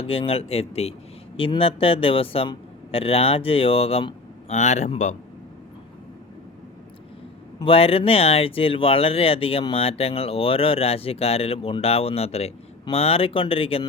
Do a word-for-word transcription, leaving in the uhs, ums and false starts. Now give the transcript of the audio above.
ഭാഗ്യങ്ങൾ എത്തി. ഇന്നത്തെ ദിവസം രാജയോഗം ആരംഭം. വരുന്ന ആഴ്ചയിൽ വളരെയധികം മാറ്റങ്ങൾ ഓരോ രാശിക്കാരിലും ഉണ്ടാവുന്നത്രേ. മാറിക്കൊണ്ടിരിക്കുന്ന.